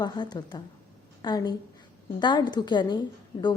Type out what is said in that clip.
वाहत होता आणि दाट धुक्याने.